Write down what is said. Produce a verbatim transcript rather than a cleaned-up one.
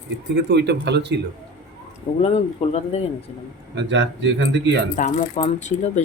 এর থেকে তো ওইটা ভালো ছিল। ওগুলো আমি কলকাতা থেকে এনেছিলাম। আর যা যেখান থেকেই আন। দামও কম ছিল। বেশ।